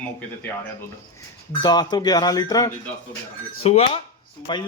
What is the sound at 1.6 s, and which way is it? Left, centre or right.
A man's voice, centre.